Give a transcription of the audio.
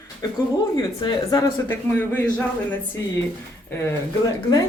Екологію, це зараз, от як ми виїжджали на ці.